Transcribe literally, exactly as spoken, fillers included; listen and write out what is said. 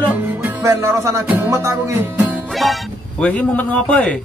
Ben ora usah nagih mumet aku ki. Kowe iki mumet ngopo e?